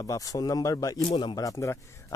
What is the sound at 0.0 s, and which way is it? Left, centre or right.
Speech, left.